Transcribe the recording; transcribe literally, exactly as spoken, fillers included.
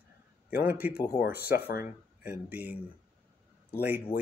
The only people who are suffering and being laid waste.